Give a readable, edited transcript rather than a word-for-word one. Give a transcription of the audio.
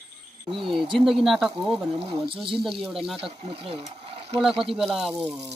नि जिन्दगी नाटक हो भनेर म भन्छु। जिन्दगी एउटा नाटक मात्रै हो। कसलाई कति बेला अब।